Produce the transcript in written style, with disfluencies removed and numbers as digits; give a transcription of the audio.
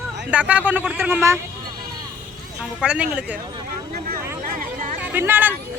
இந்த அக்கா கொண்டு கொடுத்துருங்கம்மா அவங்க குழந்தைங்களுக்கு. பின்னால.